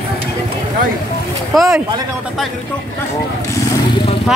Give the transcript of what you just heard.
Hoy. Balik na ko tatay dito.